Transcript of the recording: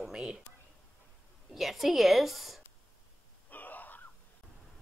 Me. Yes, he is.